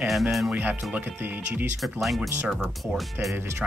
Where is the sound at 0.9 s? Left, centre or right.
Right.